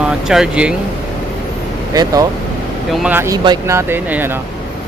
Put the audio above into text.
Charging. Ito, yung mga e-bike natin, ayan oh.